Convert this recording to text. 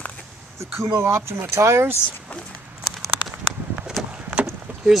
The Kumho Optima tires. Here's